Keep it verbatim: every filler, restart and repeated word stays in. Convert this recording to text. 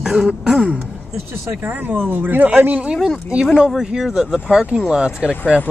It's just like our mall over there. You know, I mean, even even over here, the, the parking lot's got a crap.